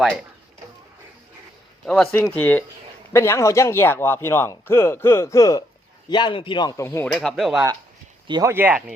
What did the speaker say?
ไว้ แต่ว่าสิ่งที่เป็นหยังเขาจังแยกออกพี่น้อง คืออย่างหนึ่งพี่น้องต้องฮู้เด้อครับเด้อว่าที่เขาแยกนี่